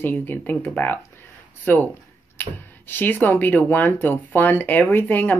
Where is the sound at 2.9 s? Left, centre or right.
Left.